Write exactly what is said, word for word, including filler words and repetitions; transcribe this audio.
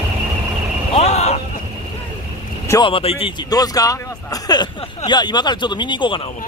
ああ、今日はまた一日どうですか？いや、今からちょっと見に行こうかな思って。